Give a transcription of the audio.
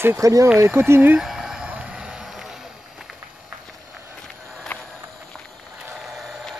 C'est très bien, allez, continue.